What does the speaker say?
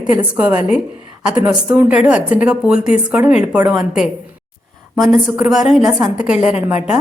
తెలుసుకోవాలి. అతను వస్తూ ఉంటాడు, అర్జెంటుగా పూలు తీసుకోవడం, వెళ్ళిపోవడం అంతే. మొన్న శుక్రవారం ఇలా సంతకెళ్ళారనమాట.